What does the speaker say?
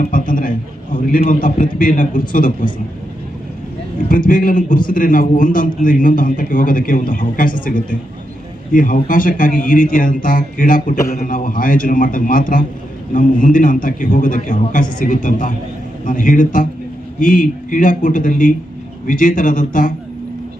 ಏನಪ್ಪ ಅಂತಂದರೆ, ಅವರಲ್ಲಿರುವಂಥ ಪ್ರತಿಭೆಯನ್ನು ಗುರುತಿಸೋದಕ್ಕೋಸ್ಕರ. ಈ ಪ್ರತಿಭೆಗಳನ್ನು ಗುರುತಿಸಿದ್ರೆ ನಾವು ಒಂದು ಹಂತದಿಂದ ಇನ್ನೊಂದು ಹಂತಕ್ಕೆ ಹೋಗೋದಕ್ಕೆ ಒಂದು ಅವಕಾಶ ಸಿಗುತ್ತೆ. ಈ ಅವಕಾಶಕ್ಕಾಗಿ ಈ ರೀತಿಯಾದಂಥ ಕ್ರೀಡಾಕೂಟಗಳನ್ನು ನಾವು ಆಯೋಜನೆ ಮಾಡಿದಾಗ ಮಾತ್ರ ನಮ್ಮ ಮುಂದಿನ ಹಂತಕ್ಕೆ ಹೋಗೋದಕ್ಕೆ ಅವಕಾಶ ಸಿಗುತ್ತಂತ ನಾನು ಹೇಳುತ್ತಾ, ಈ ಕ್ರೀಡಾಕೂಟದಲ್ಲಿ ವಿಜೇತರಾದಂಥ.